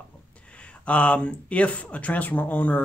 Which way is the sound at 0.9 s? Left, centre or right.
Left.